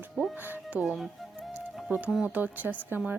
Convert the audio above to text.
তো প্রথমত হচ্ছে আজকে আমার।